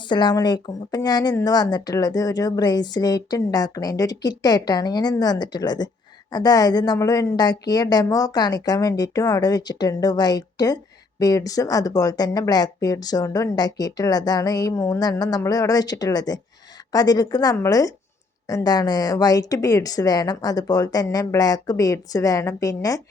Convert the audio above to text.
അസ്സലാമു അലൈക്കും. അപ്പം ഞാൻ ഇന്ന് വന്നിട്ടുള്ളത് ഒരു ബ്രേസ്ലെറ്റ് ഉണ്ടാക്കുന്നതിന്റെ ഒരു കിറ്റായിട്ടാണ് ഞാൻ ഇന്ന് വന്നിട്ടുള്ളത്. അതായത് നമ്മൾ ഉണ്ടാക്കിയ ഡെമോ കാണിക്കാൻ വേണ്ടിയിട്ടും അവിടെ വെച്ചിട്ടുണ്ട്. വൈറ്റ് ബീഡ്സും അതുപോലെ തന്നെ ബ്ലാക്ക് ബീഡ്സും കൊണ്ടും ഉണ്ടാക്കിയിട്ടുള്ളതാണ് ഈ മൂന്നെണ്ണം നമ്മൾ അവിടെ വെച്ചിട്ടുള്ളത്. അപ്പം അതിലേക്ക് നമ്മൾ എന്താണ് വൈറ്റ് ബീഡ്സ് വേണം, അതുപോലെ തന്നെ ബ്ലാക്ക് ബീഡ്സ് വേണം, പിന്നെ